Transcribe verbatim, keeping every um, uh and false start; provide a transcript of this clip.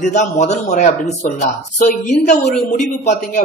இதுதான் முதல் முறை அப்படின்னு சொல்லலாம். சோ இந்த ஒரு முடிவு பாத்தீங்க.